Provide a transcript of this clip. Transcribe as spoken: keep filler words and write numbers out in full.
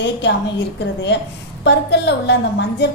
தேய்க்காமல் இருக்கிறது, பற்களில் உள்ள அந்த மஞ்சள்.